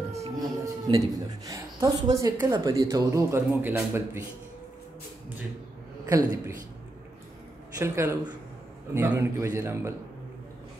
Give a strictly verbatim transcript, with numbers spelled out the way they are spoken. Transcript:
نه دي ملاو شوي. تاسو بس کله په دې تودو غرمو کې لامبل پرېښي؟ جی. کله دې پرېښي؟ شل کاله وشو نهرونو کې به لامبل.